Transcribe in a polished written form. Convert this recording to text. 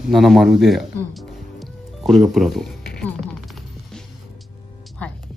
70で、これがプラド。はい。